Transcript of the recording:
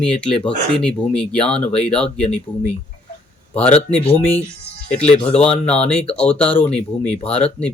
એટલે ભક્તિની ભૂમિ, જ્ઞાન વૈરાગ્યની ભૂમિ. ભારતની ભૂમિ એટલે ભગવાનના અનેક અવતારોની ભૂમિ. ભારતની